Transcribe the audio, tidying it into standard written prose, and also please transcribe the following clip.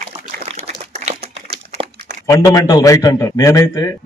Fundamental right అంటారు. నేనైతే.